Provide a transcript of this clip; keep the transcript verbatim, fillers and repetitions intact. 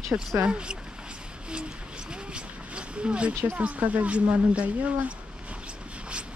Хочется. Уже, честно сказать, зима надоела.